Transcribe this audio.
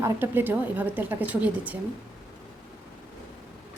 আরেকটা প্লেটেও এভাবে তেলটাকে ছড়িয়ে দিচ্ছি আমি।